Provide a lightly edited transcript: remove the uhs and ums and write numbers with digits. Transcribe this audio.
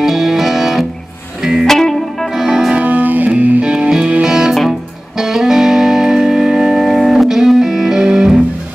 (no speech)